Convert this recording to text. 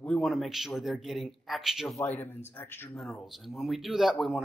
We want to make sure they're getting extra vitamins, extra minerals. And when we do that, we want